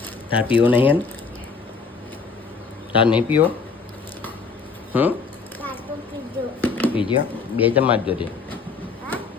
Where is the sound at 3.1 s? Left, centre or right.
Centre.